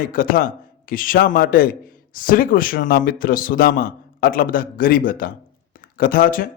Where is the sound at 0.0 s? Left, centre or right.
Left.